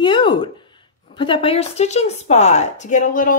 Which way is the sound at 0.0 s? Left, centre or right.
Centre.